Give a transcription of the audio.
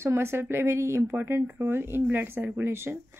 So muscle play very important role in blood circulation.